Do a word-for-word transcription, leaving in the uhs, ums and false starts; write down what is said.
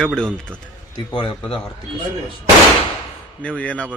ಹೇಳ್ಬಿಡಿ ಒಂದು. ದೀಪಾವಳಿ ಹಬ್ಬದ ಆರ್ಥಿಕ ಶುಭಾಶಯ. ನೀವು ಏನಾಗಬೇಕು?